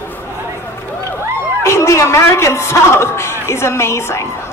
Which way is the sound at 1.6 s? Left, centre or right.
Left.